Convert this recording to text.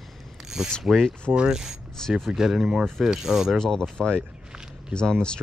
Let's wait for it, see if we get any more fish. Oh, there's all the fight. He's on the